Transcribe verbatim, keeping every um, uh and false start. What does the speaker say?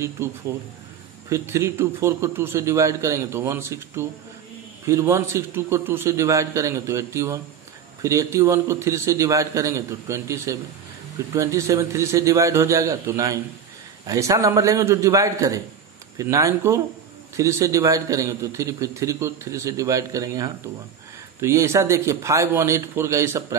To four, फिर three to four को to से डिवाइड करेंगे तो one six to, फिर one six to को टू से डिवाइड करेंगे तो एट्टी वन, फिर एट्टी वन को थ्री से डिवाइड करेंगे तो ट्वेंटी सेवन, फिर twenty seven three से डिवाइड हो जाएगा तो नाइन। ऐसा नंबर लेंगे जो डिवाइड करे, फिर नाइन को थ्री से डिवाइड करेंगे तो थ्री, फिर थ्री को थ्री से डिवाइड करेंगे यहाँ तो वन। तो ये ऐसा देखिए five one eight four का ये सब।